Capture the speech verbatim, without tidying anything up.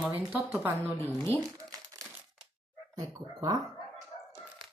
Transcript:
ventotto pannolini, ecco qua.